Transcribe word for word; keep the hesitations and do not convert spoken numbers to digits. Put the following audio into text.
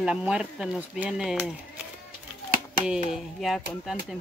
La muerte nos viene eh, ya con tanta.